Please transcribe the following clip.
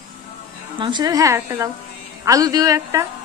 মাংস দেবে? হ্যাঁ একটা দাও, আলু দিও একটা।